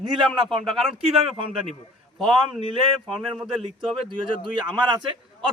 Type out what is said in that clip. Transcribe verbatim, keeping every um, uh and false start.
নিলাম না ফর্মটা, কারণ কিভাবে ফর্মটা নিব? ফর্ম নিলে ফর্মের মধ্যে লিখতে হবে দুই হাজার দুই আমার আছে।